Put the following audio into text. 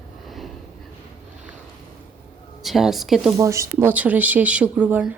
আচ্ছা, আজকে তো বছরের শেষ শুক্রবার।